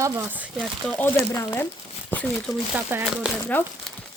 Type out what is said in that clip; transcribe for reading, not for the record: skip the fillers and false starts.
Dla was, jak to odebrałem. W sumie to mój tata jak odebrał.